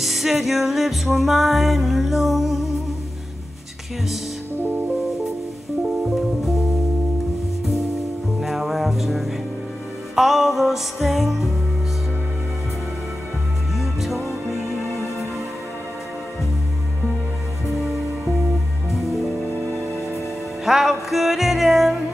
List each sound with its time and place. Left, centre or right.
0.0 s music: centre
5.8 s music: centre
6.1 s music: centre
8.4 s music: centre
13.7 s music: centre
18.9 s music: centre
20.6 s music: centre